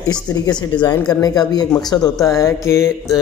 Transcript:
इस तरीके से डिज़ाइन करने का भी एक मकसद होता है कि